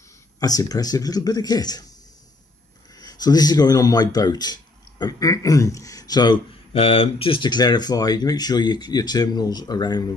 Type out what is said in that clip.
That's impressive little bit of kit. So this is going on my boat. So just to clarify, make sure your terminals around the